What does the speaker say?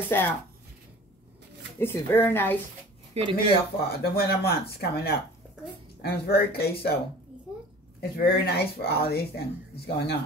This out. This is very nice meal for the winter months coming up. And it's very tasty, so it's very nice for all these things that's going on.